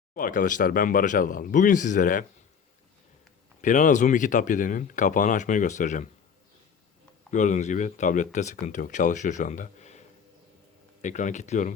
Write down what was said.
Arkadaşlar, ben Barış Erdal. Bugün sizlere Piranha Zoom 2 Tab 7'nin kapağını açmayı göstereceğim. Gördüğünüz gibi tablette sıkıntı yok. Çalışıyor şu anda. Ekranı kilitliyorum.